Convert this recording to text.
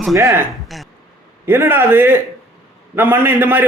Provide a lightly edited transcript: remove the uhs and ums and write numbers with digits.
என்னடா அது, நம்ம அண்ணன் இந்த மாதிரி.